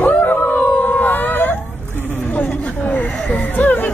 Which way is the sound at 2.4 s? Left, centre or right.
Left.